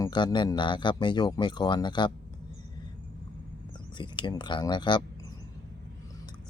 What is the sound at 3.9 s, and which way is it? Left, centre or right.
Speech, centre.